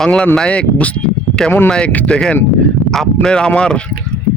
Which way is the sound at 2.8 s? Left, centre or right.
Centre.